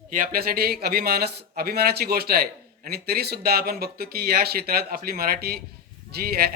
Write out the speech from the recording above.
ही आपल्यासाठी एक अभिमानाची गोष्ट आहे. आणि तरीसुद्धा आपण बघतो की या क्षेत्रात आपली मराठी जी.